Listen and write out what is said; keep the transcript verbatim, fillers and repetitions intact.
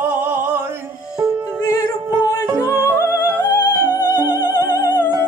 Wir wollen.